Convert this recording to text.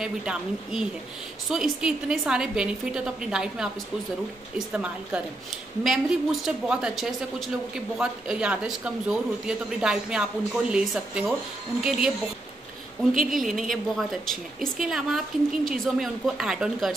Vitamin E है। सो इसके इतने सारे बेनिफिट है, तो अपनी डाइट में आप इसको ज़रूर इस्तेमाल करें। मेमोरी बूस्टर बहुत अच्छा है, इससे कुछ लोगों के बहुत याददाश्त कमज़ोर होती है तो अपनी डाइट में आप उनको ले सकते हो, उनके लिए लेने ये बहुत अच्छी हैं। इसके अलावा आप किन किन चीज़ों में उनको ऐड ऑन कर